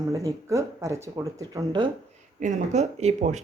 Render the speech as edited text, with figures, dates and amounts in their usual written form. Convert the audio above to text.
നമ്മൾ നെക്ക് വരച്ച് കൊടുത്തിട്ടുണ്ട്. ഇനി നമുക്ക് ഈ പോർഷൻ.